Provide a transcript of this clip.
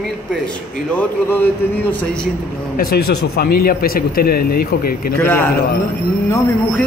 Mil pesos. Y los otros dos detenidos, 600 cada uno. Eso hizo su familia, pese a que usted le dijo que no quería que lo haga. No mi mujer.